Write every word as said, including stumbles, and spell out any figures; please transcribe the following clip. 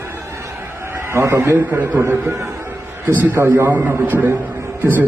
داتا مہر کرے تہاڈے تے، کسے کا یار نہ وچھڑے کسے۔